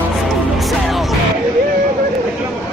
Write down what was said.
0.